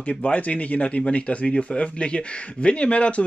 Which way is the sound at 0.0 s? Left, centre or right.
Left.